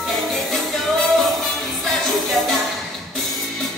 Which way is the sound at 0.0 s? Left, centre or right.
Centre.